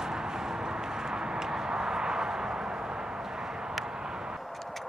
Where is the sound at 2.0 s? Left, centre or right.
Centre.